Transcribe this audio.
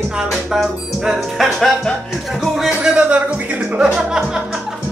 Ale tahu. Gue pikir dulu.